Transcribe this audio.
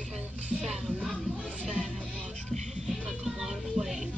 If I look fat, I'm not really fat. I've lost like a lot of weight.